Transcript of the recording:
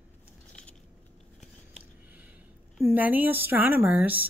Many astronomers